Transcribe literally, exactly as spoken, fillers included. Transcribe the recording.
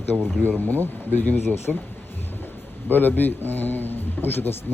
Vurguluyorum bunu. Bilginiz olsun. Böyle bir hmm, Kuşadası'nda.